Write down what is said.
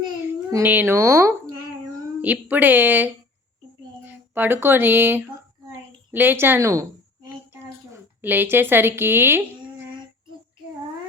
నేను ఇప్పుడే పడుకొని లేచాను. లేచేసరికి.